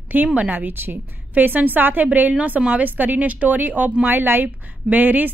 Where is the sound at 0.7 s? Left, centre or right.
Right.